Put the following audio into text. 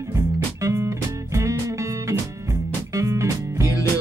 Get a little.